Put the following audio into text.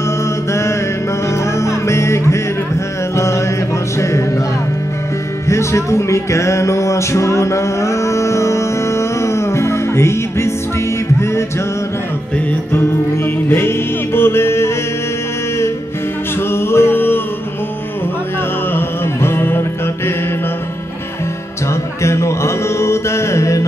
দেয় না, মেঘের ভেলায় ভাসে না, হেসে তুমি কেন আসো না? এই বৃষ্টি ভেজা রাতে তুমি নেই বলে সময় আমার কাটে না। চাঁদ কেন আলো দেয় না?